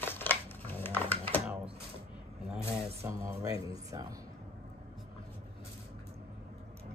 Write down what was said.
Around the house. And I had some already, so.